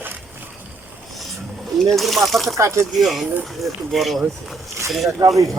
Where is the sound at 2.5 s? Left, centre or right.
Right.